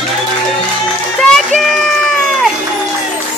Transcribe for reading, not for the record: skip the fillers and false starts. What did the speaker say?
Thank you!